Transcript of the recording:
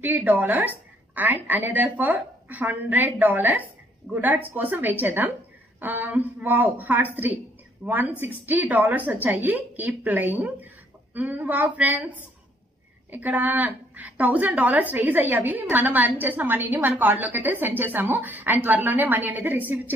$50 and another for $100. Good hearts కోసం wait చేద్దాం. Wow, hearts 3 $160 వచ్చాయి. Keep playing. Wow friends, ఇక్కడ $1000 రైజ్ అయ్యావి. మనం ఎర్న్ చేసిన మనీని మన కార్డులోకి అయితే సెండ్ చేసాము. అండ్ త్వరలోనే మనీ అనేది రిసీవ్.